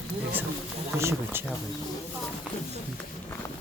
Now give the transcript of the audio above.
여기서 휴식을 취하고 있고.